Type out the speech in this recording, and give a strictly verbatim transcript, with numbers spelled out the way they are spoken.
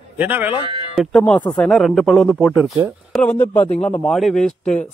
என்ன வேலை? எட்டு மாசம் சைனா ரெண்டு பல்லு வந்து போட்டு இருக்கு. வந்து பாத்தீங்கன்னா அந்த மாடே வேஸ்ட்.